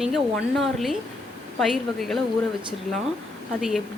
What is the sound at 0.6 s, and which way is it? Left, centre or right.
Speech, centre.